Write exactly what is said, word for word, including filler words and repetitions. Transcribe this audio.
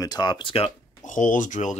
The top, it's got holes drilled.